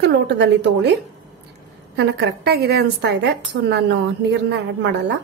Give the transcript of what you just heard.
ಲೋಟದಲ್ಲಿ ತಗೊಳ್ಳಿ. ನನಗೆ ಕರೆಕ್ಟಾಗಿದೆ ಅನಿಸ್ತಾ ಇದೆ, ಸೊ ನಾನು ನೀರನ್ನ ಆ್ಯಡ್ ಮಾಡಲ್ಲ.